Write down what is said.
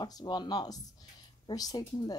Talks about not forsaking the